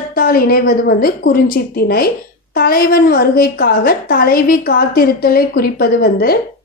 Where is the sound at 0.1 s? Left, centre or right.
Left.